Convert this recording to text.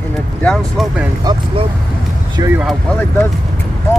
In a downslope and an upslope, show you how well it does.